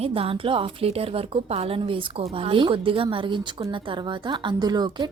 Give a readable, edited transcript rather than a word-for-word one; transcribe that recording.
దాంట్లో half litre వరకు పాలను వేసుకోవాలి. కొద్దిగా మరిగించుకున్న తర్వాత అందులోకి